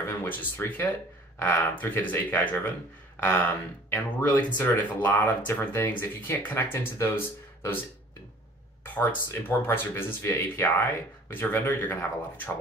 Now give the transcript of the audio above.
Which is Threekit. Threekit is API driven. And really consider it if a lot of different things, if you can't connect into those parts, important parts of your business via API with your vendor, you're gonna have a lot of trouble.